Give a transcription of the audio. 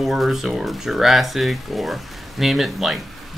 Wars or Jurassic or name it, like.